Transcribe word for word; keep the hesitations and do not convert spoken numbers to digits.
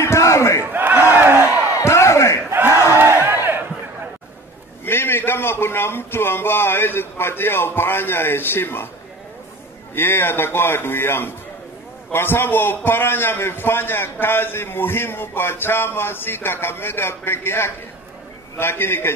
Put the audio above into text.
Tawe. Tawe. Mimi kama kuna mtu ambaye hawezi kupatia Oparanya heshima, yeye atakuwa adui yangu, kwa sababu Oparanya amefanya kazi muhimu kwa chama, si Kakamega peke yake, lakini Kenya.